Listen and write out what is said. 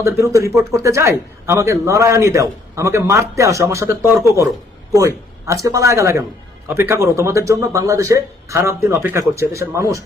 বিরুদ্ধে রিপোর্ট করতে যাই, আমাকে লড়াইয়ানি দাও, আমাকে মারতে আসো, আমার সাথে তর্ক করো। কই আজকে পালায় গেলা কেন? অপেক্ষা করো, তোমাদের জন্য বাংলাদেশে খারাপ দিন অপেক্ষা করছে। দেশের মানুষ।